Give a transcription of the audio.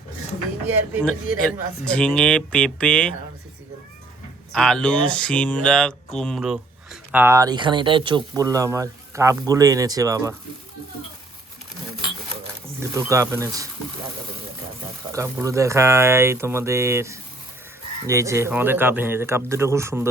ঝিঙে, পেঁপে, আলু, সিমরা, কুমড়ো। আর এখানে এটাই চোখ পড়লো আমার, কাপগুলো এনেছে বাবা, দুটো কাপ এনেছে। কাপগুলো দেখাই তোমাদের। এই যে আমাদের কাপ ভেঙেছে, কাপ দুটো খুব সুন্দর।